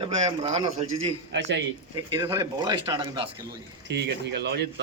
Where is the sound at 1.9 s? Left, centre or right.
Centre.